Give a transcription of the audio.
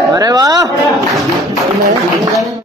अरे वाह।